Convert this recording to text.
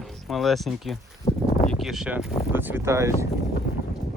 Малесенькі, які ще доцвітають.